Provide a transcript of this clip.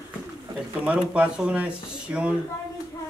El tomar un paso, una decisión.